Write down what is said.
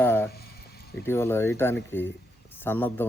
ఇటీవల వేయటానికి సన్నద్ధం.